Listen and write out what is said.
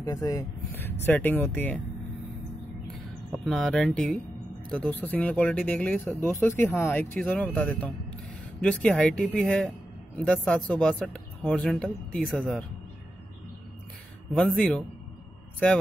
कैसे सेटिंग होती है अपना रेन टीवी। तो दोस्तों सिग्नल क्वालिटी देख लीजिए दोस्तों इसकी। हाँ एक चीज़ और मैं बता देता हूँ, जो इसकी हाई टीपी है 10,762, हॉरिजॉन्टल 30,000, 10।